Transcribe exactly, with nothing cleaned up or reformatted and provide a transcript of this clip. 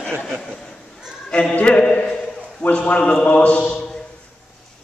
And Dick was one of the most